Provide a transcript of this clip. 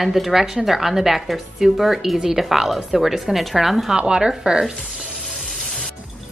And the directions are on the back. They're super easy to follow. So we're just gonna turn on the hot water first.